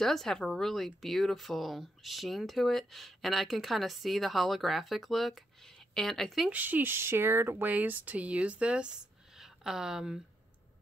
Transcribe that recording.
Does have a really beautiful sheen to it, and I can kind of see the holographic look. And I think she shared ways to use this.